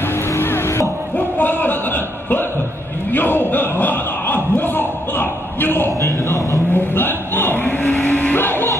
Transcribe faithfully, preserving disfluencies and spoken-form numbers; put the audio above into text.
来，我。